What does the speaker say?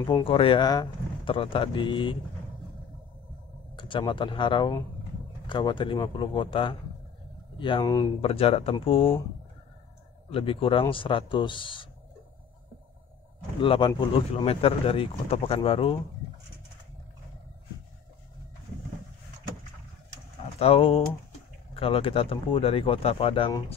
Kampung Korea terletak di Kecamatan Harau, Kabupaten 50 Kota, yang berjarak tempuh lebih kurang 180 km dari Kota Pekanbaru, atau kalau kita tempuh dari Kota Padang